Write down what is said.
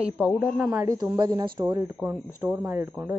ಈ ಪೌಡರ್ನ ಮಾಡಿ ತುಂಬ ದಿನ ಸ್ಟೋರ್ ಮಾಡಿ ಇಟ್ಕೊಂಡು.